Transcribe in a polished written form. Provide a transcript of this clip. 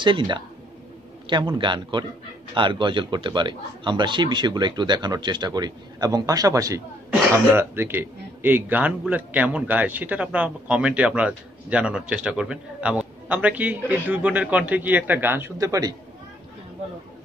সেলিনা কেমন গান করে আর গজল করতে পারে, আমরা সেই বিষয়গুলো একটু দেখানোর চেষ্টা করি এবং পাশাপাশি আমরা দেখে এই গানগুলো কেমন গায় সেটার আপনারা কমেন্টে আপনারা জানানোর চেষ্টা করবেন। এবং আমরা কি এই দুই বোনের কণ্ঠে কি একটা গান শুনতে পারি? হ্যাঁ, বলো।